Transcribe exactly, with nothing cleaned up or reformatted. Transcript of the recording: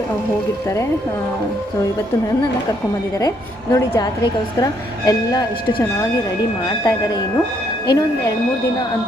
ಹೋಗಿರ್ತಾರೆ. ಸೊ ಇವತ್ತು ನನ್ನನ್ನು ಕರ್ಕೊಂಬಂದಿದ್ದಾರೆ ನೋಡಿ. ಜಾತ್ರೆಗೋಸ್ಕರ ಎಲ್ಲ ಎಷ್ಟು ಚೆನ್ನಾಗಿ ರೆಡಿ ಮಾಡ್ತಾ ಇದ್ದಾರೆ. ಇನ್ನು ಇನ್ನೊಂದು ಎರಡು ಮೂರು ದಿನ.